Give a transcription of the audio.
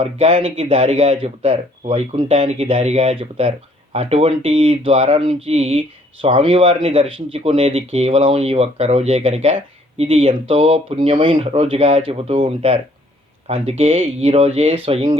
స్వర్గానికి దారిగా చెబుతారు, వైకుంఠానికి దారిగా చెబుతారు. అటువంటి ద్వారం నుంచి స్వామివారిని దర్శించుకునేది కేవలం ఈ ఒక్క రోజే కనుక ఇది ఎంతో పుణ్యమైన రోజుగా చెబుతూ ఉంటారు. అందుకే ఈరోజే స్వయంగా.